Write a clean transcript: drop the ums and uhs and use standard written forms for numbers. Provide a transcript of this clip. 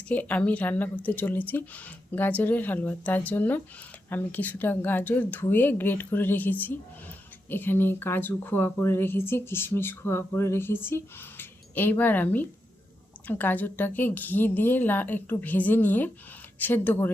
আজকে আমি রান্না করতে চলেছি গাজরের হালুয়া। তার জন্য আমি কিছুটা গাজর ধুয়ে গ্রেট করে রেখেছি। এখানে কাজু খোয়া করে রেখেছি, কিশমিশ খোয়া করে রেখেছি। এইবার আমি গাজরটাকে ঘি দিয়ে একটু ভেজে নিয়ে সেদ্ধ করে।